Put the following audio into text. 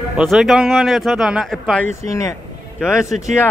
我是刚刚列车长的111年9月17号。